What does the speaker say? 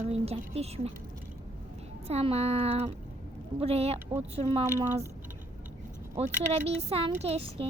Salıncak düşme. Tamam. Buraya oturmam lazım. Oturabilsem keşke.